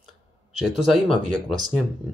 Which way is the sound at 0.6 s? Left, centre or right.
Centre.